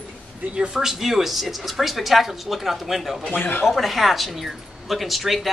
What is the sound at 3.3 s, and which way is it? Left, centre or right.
Speech, left.